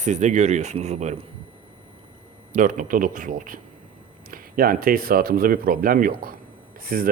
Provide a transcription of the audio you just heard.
Siz de görüyorsunuz umarım. 4.9 volt. Yani tesisatımızda bir problem yok. Siz de